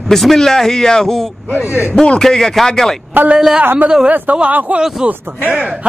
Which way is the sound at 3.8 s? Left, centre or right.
Right.